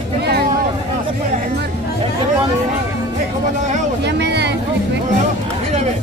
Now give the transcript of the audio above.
Ya me la destripé.